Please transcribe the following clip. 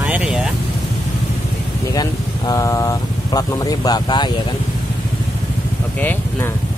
Air ya. Ini kan plat nomornya Baka ya kan. Oke, nah.